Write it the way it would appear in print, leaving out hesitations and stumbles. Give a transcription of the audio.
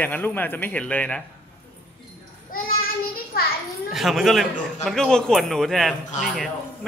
อย่างนั้นลูกแมวจะไม่เห็นเลยนะ เวลาอันนี้ดีกว่าอันนี้นุ่ม มันก็กลัวข่วนหนูแทนนี่ไง